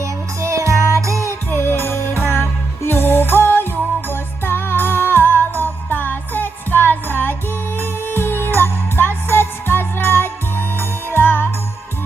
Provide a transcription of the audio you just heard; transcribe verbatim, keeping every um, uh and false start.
Дівчина, дитина, любо, любо стало, пташечка зраділа, пташечка зраділа.